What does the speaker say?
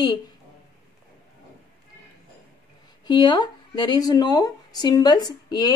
Here there is no symbols A.